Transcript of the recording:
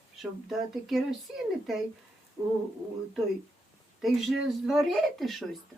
Щоб дати керосини та й у той, та й вже зварити щось там.